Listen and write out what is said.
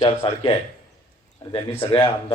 विचार सारखे आहेत आणि त्यांनी सगळ्या आमदार.